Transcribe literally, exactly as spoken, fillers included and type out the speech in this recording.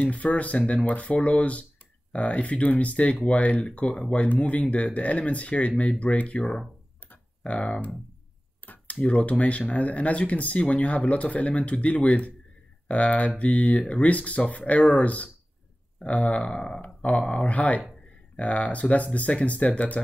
In first and then what follows. Uh, if you do a mistake while while moving the, the elements here, it may break your um, your automation. And, and as you can see, when you have a lot of elements to deal with, uh, the risks of errors uh, are, are high. Uh, so that's the second step that